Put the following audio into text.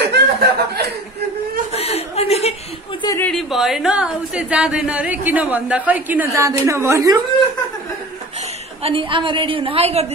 अनि ऊ चाहिँ रेडी भएन, ऊ चाहिँ जाँदैन अरे, किन भन्दा खै किन जाँदैन भन्यो। अनि आमा रेडी हुन हाई गरिदिनु।